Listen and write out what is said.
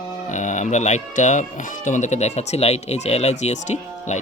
আমরা লাইটটা তোমাদেরকে দেখাচ্ছি। লাইট, এই যে LIGHT light.